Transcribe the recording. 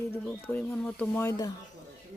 দিয়ে দিব পরিমাণ মতো ময়দা।